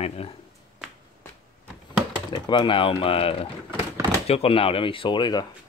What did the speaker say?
Nữa. Để các bác nào mà chốt con nào để mình số đây rồi.